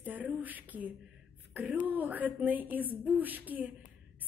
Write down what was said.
Старушки в крохотной избушке.